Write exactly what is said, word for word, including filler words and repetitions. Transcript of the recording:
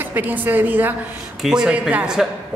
Experiencia de vida que esa puede experiencia dar.